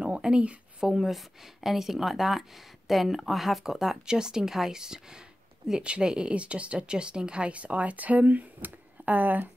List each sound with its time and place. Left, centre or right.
0.0 s a sound: right
0.4 s a woman's voice: right
0.8 s speech: centre; by 9.5 s right